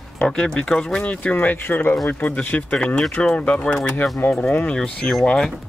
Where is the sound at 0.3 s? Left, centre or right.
Centre.